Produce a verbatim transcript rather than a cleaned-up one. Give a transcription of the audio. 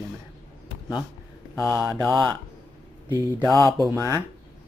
နော်အာဒါကဒီဒါကပုံမှန်။